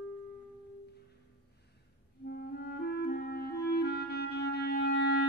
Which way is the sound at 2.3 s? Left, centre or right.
Left.